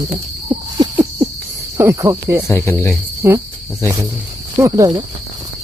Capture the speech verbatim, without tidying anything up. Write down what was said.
ไม่ของแท้ ใส่กันเลย ฮะ ใส่กันเลย บ่ได้เด้อ